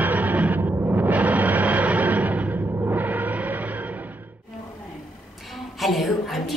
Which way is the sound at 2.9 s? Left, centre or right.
Right.